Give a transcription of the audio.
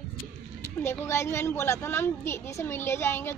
देखो गाइस, मैंने बोला था ना हम दीदी से मिलने जाएंगे।